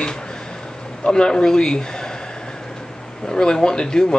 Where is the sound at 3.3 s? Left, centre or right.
Centre.